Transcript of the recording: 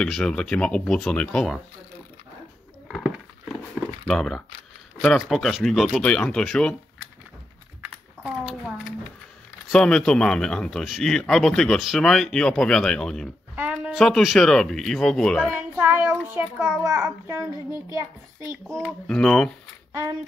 Że takie ma obłocone koła. Dobra. Teraz pokaż mi go tutaj, Antosiu. Koła. Co my tu mamy, Antoś? I albo ty go trzymaj i opowiadaj o nim. Co tu się robi i w ogóle? Skręcają się koła, obciążnik jak w siku. No.